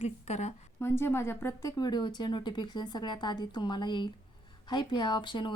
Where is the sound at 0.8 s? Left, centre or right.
Centre.